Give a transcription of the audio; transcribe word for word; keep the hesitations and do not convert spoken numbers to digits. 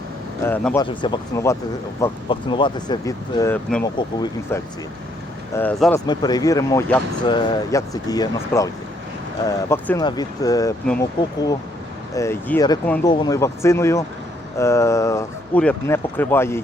Е, Наважився вакцинувати, вак- вакцинуватися від е, пневмококової інфекції. Е, Зараз ми перевіримо, як це, як це діє насправді. Е, Вакцина від е, пневмококу е, є рекомендованою вакциною. Е, Уряд не покриває.